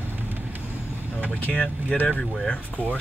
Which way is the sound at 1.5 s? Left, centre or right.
Centre.